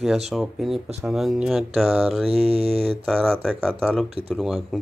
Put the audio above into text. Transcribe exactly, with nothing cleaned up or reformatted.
Via Shopee ini pesanannya dari Teratai Katalog di Tulungagung.